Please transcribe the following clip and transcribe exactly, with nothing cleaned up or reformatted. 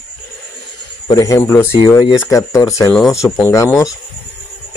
Por ejemplo, si hoy es catorce, ¿no? Supongamos.